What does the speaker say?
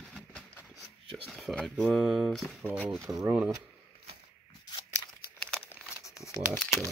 Justified gloves. Paul Corona. Last.